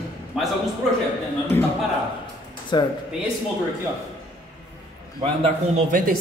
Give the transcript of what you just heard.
Mais alguns projetos, né? Nós não tá parado. Certo. Tem esse motor aqui, ó. Vai andar com 96.